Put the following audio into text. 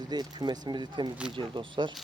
Değil, kümesimizi temizleyeceğiz dostlar.